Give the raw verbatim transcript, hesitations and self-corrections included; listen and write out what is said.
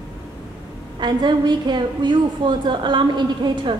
And then we can view for the alarm indicator.